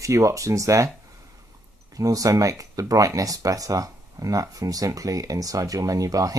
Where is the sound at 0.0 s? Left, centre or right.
Right.